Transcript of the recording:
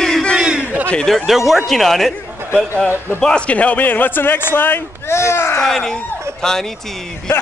Okay, they're working on it, but the boss can help me. And what's the next line? Yeah! It's tiny, tiny TV.